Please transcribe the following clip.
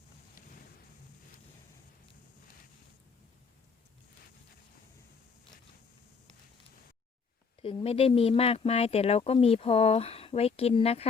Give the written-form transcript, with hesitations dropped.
ถึงไม่ได้มีมากมายแต่เราก็มีพอไว้กินนะคะ